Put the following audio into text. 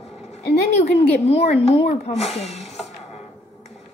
And then you can get more and more pumpkins.